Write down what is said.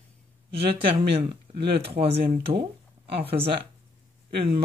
Je termine le troisième tour en faisant une